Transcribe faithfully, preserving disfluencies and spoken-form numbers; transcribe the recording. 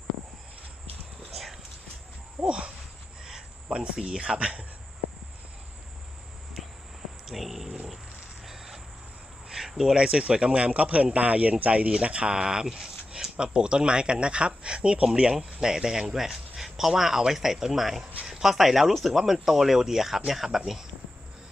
โอ้ บอนสีครับ นี่ ดูอะไรสวยๆงามๆก็เพลินตาเย็นใจดีนะครับ มาปลูกต้นไม้กันนะครับ นี่ผมเลี้ยงแหนแดงด้วย เพราะว่าเอาไว้ใส่ต้นไม้ พอใส่แล้วรู้สึกว่ามันโตเร็วดีครับเนี่ยครับแบบนี้